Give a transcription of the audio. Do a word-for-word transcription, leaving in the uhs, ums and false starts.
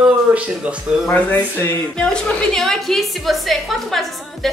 Ô, cheiro gostoso. Mas é isso aí. Minha última opinião é que se você, quanto mais você puder.